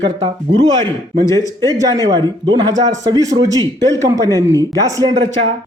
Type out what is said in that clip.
करतात. गुरुवारी म्हणजेच 1 जानेवारी 2026 रोजी तेल कंपन्यांनी गॅस सिलेंडरच्या